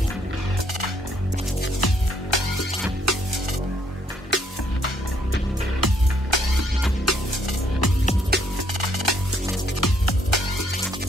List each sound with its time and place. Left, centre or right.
1.8 s music: left
2.3 s music: left
3.1 s music: right
4.3 s music: centre
5.8 s music: right
6.3 s music: right
7.1 s music: left
7.8 s music: left
8.5 s music: right
9.8 s music: left
10.3 s music: left